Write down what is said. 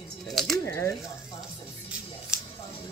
But I do have.